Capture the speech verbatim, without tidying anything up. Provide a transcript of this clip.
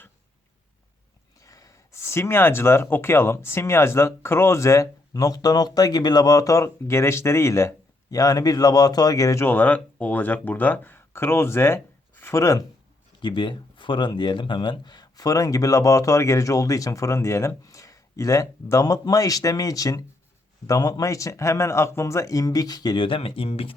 Simyacılar okuyalım. Simyacılar kroze nokta nokta gibi laboratuvar gereçleri ile, yani bir laboratuvar gereci olarak olacak burada. Kroze fırın gibi, fırın diyelim hemen. Fırın gibi laboratuvar gereci olduğu için fırın diyelim. İle damıtma işlemi için, damıtma için hemen aklımıza imbik geliyor değil mi? İmbik.